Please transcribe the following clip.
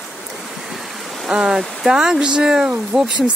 Также, в общем,